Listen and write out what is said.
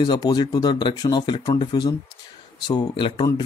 Is opposite to the direction of electron diffusion. So electron